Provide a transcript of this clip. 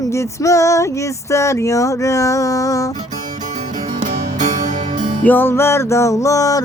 Gitmek ister yare. Yol ver dağlar.